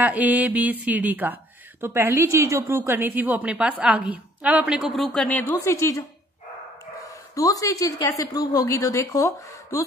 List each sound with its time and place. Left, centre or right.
0.0 s a woman's voice: right
1.8 s a woman's voice: right
2.1 s a woman's voice: right
2.9 s a woman's voice: right
4.6 s speech: centre
5.6 s a woman's voice: left
7.0 s speech: left
8.2 s a woman's voice: left